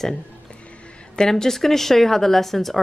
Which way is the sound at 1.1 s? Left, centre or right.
Centre.